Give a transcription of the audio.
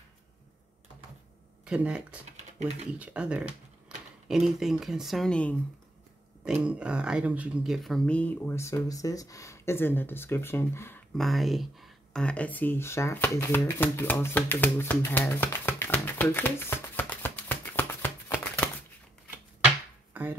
connect with each other. Anything concerning items you can get from me or services is in the description. My Etsy shop is there. Thank you also for those who have purchased.